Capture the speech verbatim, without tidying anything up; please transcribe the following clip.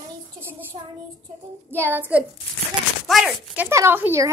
Chinese chicken, the Chinese chicken. Yeah, that's good. Okay. Ryder, get that off of your head.